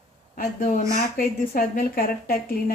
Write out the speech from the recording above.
ಅದು 4-5 ದಿವಸ ಆದಮೇಲೆ ಕರೆಕ್ಟಾಗಿ ಕ್ಲೀನಾಗಿ.